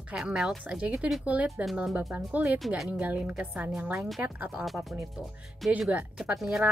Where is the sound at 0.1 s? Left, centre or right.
Right.